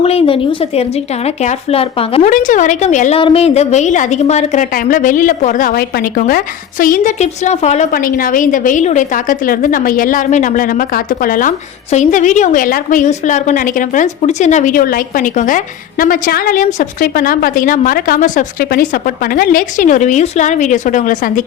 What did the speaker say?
அவங்களும் இந்த நியூஸை தெரிஞ்சுக்கிட்டாங்கன்னா கேர்ஃபுல்லாக இருப்பாங்க. முடிஞ்ச வரைக்கும் எல்லாருமே இந்த வெயில் அதிகமாக இருக்கிற டைமில் வெளியில் போகிறத அவாய்ட் பண்ணிக்கோங்க. ஸோ இந்த டிப்ஸ்லாம் ஃபாலோ பண்ணிங்கனாவே இந்த வெயிலுடைய தாக்கத்திலிருந்து நம்ம எல்லாருமே நம்மளை நம்ம காத்துக்கொள்ளலாம். ஸோ இந்த வீடியோ உங்கள் எல்லாருக்குமே யூஸ்ஃபுல்லாக இருக்கும்னு நினைக்கிறேன் ஃப்ரெண்ட்ஸ். பிடிச்சிருந்தா வீடியோ லைக் பண்ணிக்கோங்க. நம்ம சேனலையும் சப்ஸ்கிரைப் பண்ணாமல் பார்த்தீங்கன்னா மறக்காமல் சப்ஸ்கிரைப் பண்ணி சப்போர்ட் பண்ணுங்கள். நெக்ஸ்ட் இன்னொரு யூஸ்ஃபுல்லான வீடியோஸோட உங்களை சந்திக்கிறேன்.